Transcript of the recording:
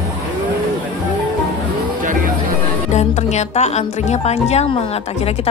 Dan ternyata antrinya panjang banget. Akhirnya kita